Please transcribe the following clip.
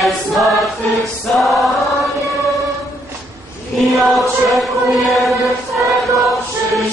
Zmartwychwstanie i oczekujemy Twego przyjścia.